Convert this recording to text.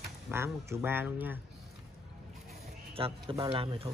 Bán 1,3 triệu luôn nha. Cho cái bao lam này thôi.